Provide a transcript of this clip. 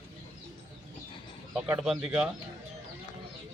పకడ్బందీగా.